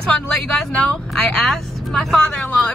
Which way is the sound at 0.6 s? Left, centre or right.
Centre.